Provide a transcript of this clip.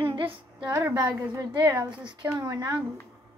The other bad guys right there. I was just killing Ronaldo.